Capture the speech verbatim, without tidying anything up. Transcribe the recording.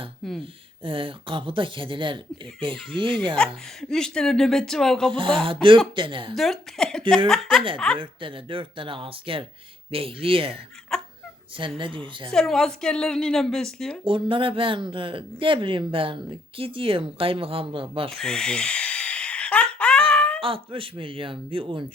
Hı. E, kapıda kediler e, bekliyor ya. Üç tane nöbetçi var kapıda. Ha, dört tane. Dört tane. Dört tane, dört tane, dört tane asker bekliyor. Sen ne diyorsun? Sen o askerlerini yine besliyor. Onlara ben e, ne bileyim ben gidiyorum kaymakamlığa başvurdum. altmış milyon bir un.